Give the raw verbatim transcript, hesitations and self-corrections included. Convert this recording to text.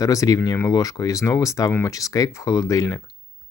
Розрівнюємо ложкою і знову ставимо чизкейк в холодильник.